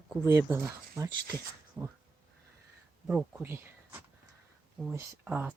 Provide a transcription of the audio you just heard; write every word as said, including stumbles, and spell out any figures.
Вибила, бачите? О, брокколі. Ось, а.